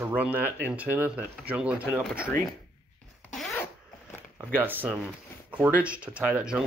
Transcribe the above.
To run that antenna, that jungle antenna up a tree. I've got some cordage to tie that jungle.